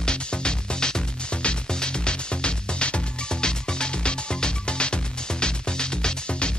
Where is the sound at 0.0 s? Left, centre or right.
Left.